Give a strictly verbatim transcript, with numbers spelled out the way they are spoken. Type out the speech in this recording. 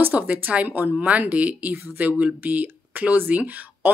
Most of the time on Monday, if they will be closing.